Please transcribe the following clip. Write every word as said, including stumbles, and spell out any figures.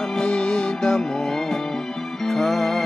涙も。